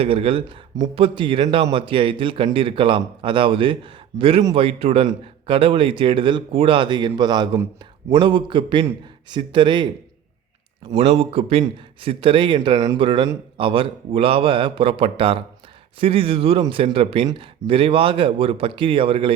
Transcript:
வாசகர்கள் 32ஆம் அத்தியாயத்தில் கண்டிருக்கலாம். அதாவது வெறும் வயிற்றுடன் கடவுளை தேடுதல் கூடாது என்பதாகும். உணவுக்கு பின் சித்தரே என்ற நண்பருடன் அவர் உலாவ புறப்பட்டார். சிறிது தூரம் சென்ற பின் விரைவாக ஒரு பக்கிரி அவர்களை.